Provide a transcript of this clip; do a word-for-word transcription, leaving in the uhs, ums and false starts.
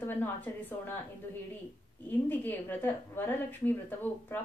ವ್ರತವನ್ನು ಆಚರಿಸೋಣ ಎಂದು ಹೇಳಿ ಇಂದಿಗೆ ವ್ರತ ವರಲಕ್ಷ್ಮಿ ವ್ರತವು.